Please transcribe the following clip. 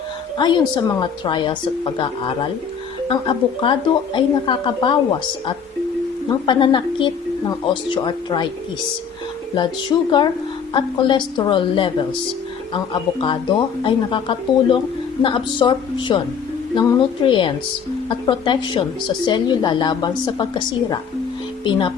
Ayon sa mga trials at pag-aaral, ang avocado ay nakakabawas at ng pananakit ng osteoarthritis, blood sugar at cholesterol levels. Ang avocado ay nakakatulong na absorption ng nutrients at protection sa selula laban sa pagkasira.